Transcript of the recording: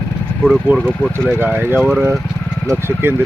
पुढं पोरगं पोचलं आहे का, ह्याच्यावर लक्ष केंद्रित.